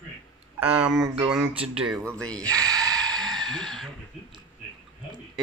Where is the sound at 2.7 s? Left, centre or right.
Centre.